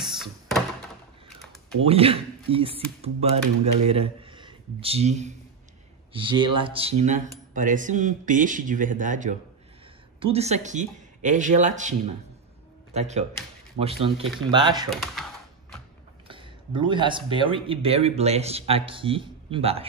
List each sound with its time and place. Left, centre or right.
1.8 s speech: centre
12.9 s speech: right
14.9 s speech: centre
16.3 s speech: centre